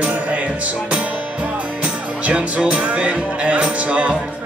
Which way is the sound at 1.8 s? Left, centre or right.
Right.